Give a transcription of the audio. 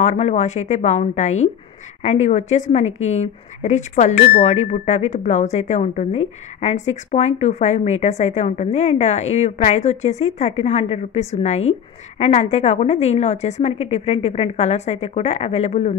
Normal wash అయితే బాగుంటాయి. And ఇవి వచ్చేసి మనకి రిచ్ పళ్ళు, బాడీ బుట్ట విత్ బ్లౌజ్ అయితే ఉంటుంది. అండ్ 6.25 మీటర్స్ అయితే ఉంటుంది. అండ్ ఇవి ప్రైస్ వచ్చేసి 1300 రూపీస్ ఉన్నాయి. అండ్ అంతేకాకుండా దీనిలో వచ్చేసి మనకి different different colours అయితే కూడా అవైలబుల్ ఉన్నాయి.